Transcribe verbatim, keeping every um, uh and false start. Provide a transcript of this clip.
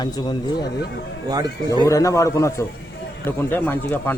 మంచిగా ఉంది అది. వాడుకుంటే ఎవరైనా వాడుకునొచ్చు. వాడుకుంటే మంచిగా పంట.